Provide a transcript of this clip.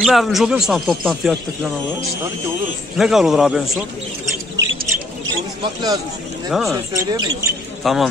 Yardımcı oluyor musun abi toptan fiyatta falan olarak? Tabii ki oluruz. Ne kadar olur abi en son? Konuşmak lazım şimdi. Net bir şey söyleyemeyiz. Tamam.